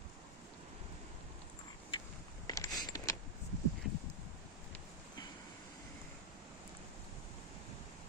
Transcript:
(no speech)